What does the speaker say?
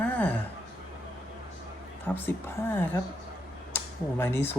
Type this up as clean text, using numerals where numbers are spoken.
5/15ครับ โอ้ใบนี้ส